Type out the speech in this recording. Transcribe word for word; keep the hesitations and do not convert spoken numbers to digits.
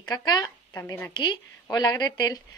Caca, también aquí. Hola, Gretel.